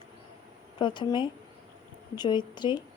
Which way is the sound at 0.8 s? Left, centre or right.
Centre.